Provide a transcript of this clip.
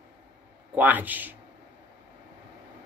Quad.